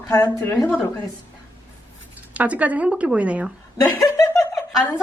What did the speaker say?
다이어트를 해보도록 하겠습니다. 아직까지는 행복해 보이네요. 네. 안.